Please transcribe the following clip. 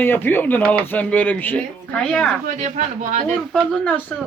Yapıyor muydun hala sen böyle bir şey? Kaya. Bizim köyde yaparlar bu adet. Urfalı nasıl?